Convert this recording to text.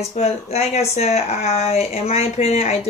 But like I said, in my opinion, I do.